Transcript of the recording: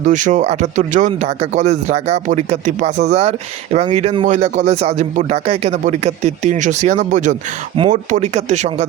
278 জন। Dhaka college Dhaka পরীক্ষার্থী 5000 এবং Eden মহিলা কলেজ আজিমপুর ঢাকা, এখানে পরীক্ষার্থী 396 জন। মোট পরীক্ষার্থীর সংখ্যা।